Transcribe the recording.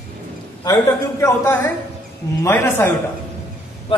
Iota cube क्या होता है? Minus iota.